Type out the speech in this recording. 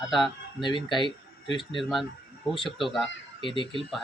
आता नवीन काही ट्विस्ट निर्माण होऊ शकतो का, हे देखील पहा.